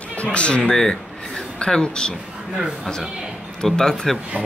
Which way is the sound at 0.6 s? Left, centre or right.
Centre.